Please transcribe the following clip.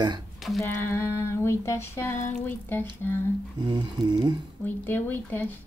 Da, uite așa, uite așa. Uite, uite așa.